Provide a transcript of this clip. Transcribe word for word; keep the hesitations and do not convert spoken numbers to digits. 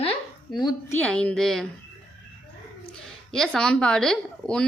நூற்றி ஐந்து. இதை சமன்பாடு ஒன்று.